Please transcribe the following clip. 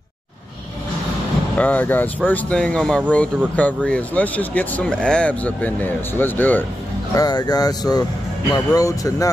All right, guys, first thing on my road to recovery is let's just get some abs up in there. So let's do it. All right, guys, so my road to not